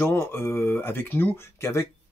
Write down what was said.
Gens avec nous qu'avec.